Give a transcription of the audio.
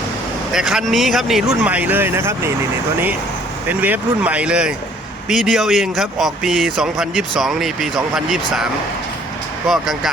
แต่คันนี้ครับนี่รุ่นใหม่เลยนะครับนี่นี่นี่ตัวนี้เป็นเวฟรุ่นใหม่เลย ปีเดียวเองครับออกปี 2022 นี่ปี 2023 ก็กลางๆ